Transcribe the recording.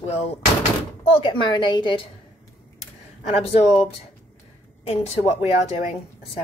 Will all get marinaded and absorbed into what we are doing. So